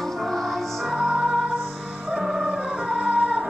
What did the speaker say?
Bright stars through the